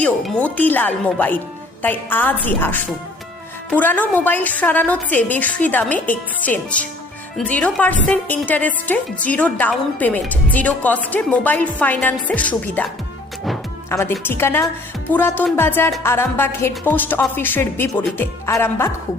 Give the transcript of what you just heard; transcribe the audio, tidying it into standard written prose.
Motilal mobile. তাই আজই আসুন। পুরানো মোবাইল সারানোর চেয়ে বেশি দামে এক্সচেঞ্জ, 0% ইন্টারেস্টে, zero down payment, zero কস্টে mobile ফাইন্যান্সের সুবিধা। আমাদের ঠিকানা পুরাতন বাজার, আরামবাগ হেড পোস্ট অফিসের বিপরীতে, আরামবাগ, হুগলি।